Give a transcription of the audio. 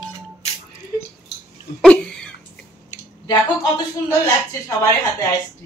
দেখো কত সুন্দর লাগছে সবার হাতে আইসক্রিম।